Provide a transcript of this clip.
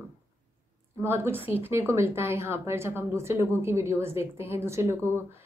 बहुत कुछ सीखने को मिलता है यहाँ पर जब हम दूसरे लोगों की वीडियोस देखते हैं, दूसरे लोगों।